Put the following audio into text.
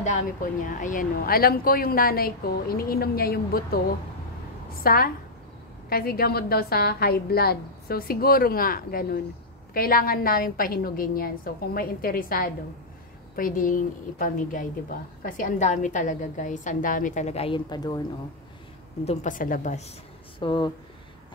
Dami po niya. Ayan o. Alam ko yung nanay ko, iniinom niya yung buto kasi gamot daw sa high blood. So siguro nga ganun. Kailangan namin pahinugin yan. So kung may interesado, pwedeng ipamigay, 'di ba? Kasi ang dami talaga, guys. Ang dami talaga. Ayun pa doon, oh. Doon pa sa labas. So,